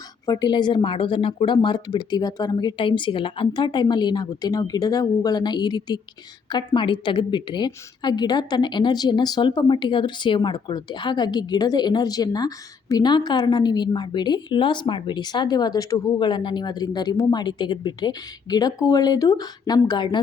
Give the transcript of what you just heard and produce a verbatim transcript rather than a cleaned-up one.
Fertiliser ಮಾಡೋದನ್ನು ಕೂಡ ಮರ್ತು ಬಿಡ್ತೀವಿ ಅಥವಾ ನಮಗೆ ಟೈಮ್ ಸಿಗಲ್ಲ. ಅಂಥ ಟೈಮಲ್ಲಿ ಏನಾಗುತ್ತೆ, ನಾವು ಗಿಡದ ಹೂಗಳನ್ನು ಈ ರೀತಿ ಕಟ್ ಮಾಡಿ ತೆಗೆದುಬಿಟ್ರೆ ಆ ಗಿಡ ತನ್ನ ಎನರ್ಜಿಯನ್ನು ಸ್ವಲ್ಪ ಮಟ್ಟಿಗಾದರೂ ಸೇವ್ ಮಾಡ್ಕೊಳ್ಳುತ್ತೆ. ಹಾಗಾಗಿ ಗಿಡದ ಎನರ್ಜಿಯನ್ನು ವಿನಾಕಾರಣ ನೀವೇನು ಮಾಡಬೇಡಿ, ಲಾಸ್ ಮಾಡಬೇಡಿ. ಸಾಧ್ಯವಾದಷ್ಟು ಹೂಗಳನ್ನು ನೀವು ಅದರಿಂದ ರಿಮೂವ್ ಮಾಡಿ ತೆಗೆದುಬಿಟ್ರೆ ಗಿಡಕ್ಕೂ ಒಳ್ಳೆಯದು, ನಮ್ಮ ಗಾರ್ಡನರ್ಸ್.